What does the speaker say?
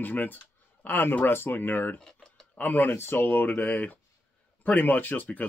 I'm the Wrestling Nerd. I'm running solo today, pretty much just because